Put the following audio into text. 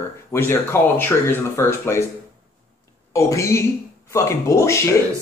Which they're called triggers in the first place. OP, fucking bullshit.